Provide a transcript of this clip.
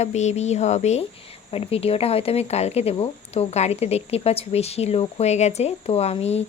Baby হবে, but ভিডিওটা হয়তো আমি কালকে দেবো। তো গাড়িতে দেখতেই পাচ্ছ বেশি লোক হয়ে গেছে, তো আমি।